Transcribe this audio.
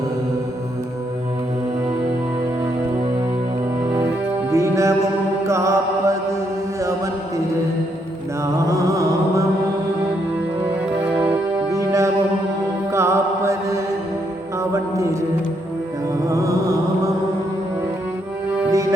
தினமும் காப்பது அவன் திரு நாமம். தினமும் காப்பது அவன் திரு நாமம்.